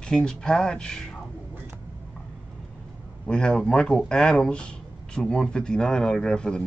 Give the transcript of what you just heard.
Kings patch. We have Michael Adams to 159 autograph for the